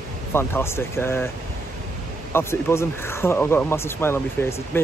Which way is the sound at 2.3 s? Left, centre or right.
Centre.